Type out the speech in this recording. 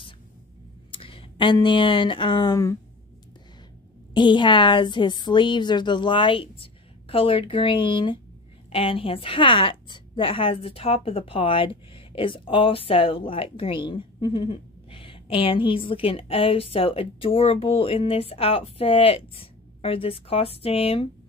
And then he has his sleeves are the light colored green, and his hat that has the top of the pod is also light green. And he's looking oh so adorable in this outfit or this costume.